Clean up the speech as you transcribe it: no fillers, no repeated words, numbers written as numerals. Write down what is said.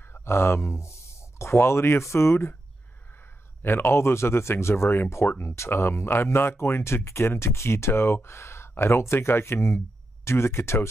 Quality of food and all those other things are very important. I'm not going to get into keto. I don't think I can do the